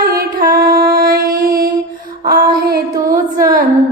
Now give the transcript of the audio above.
ठाई, आहे तूच.